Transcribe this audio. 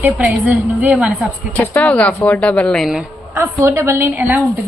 Price నువ్వే మన subscribe చెప్పావుగా, 499. ఆ 499 ఎలా ఉంటుంది?